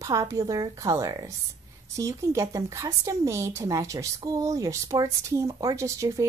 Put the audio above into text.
Popular colors. So you can get them custom made to match your school, your sports team, or just your favorite.